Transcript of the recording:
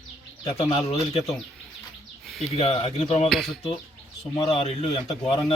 గత 4 రోజుల క్రితం ఇక్కడ అగ్ని ప్రమాదవశాత్తు సుమారు 6 ఇళ్ళు ఎంత ఘోరంగా.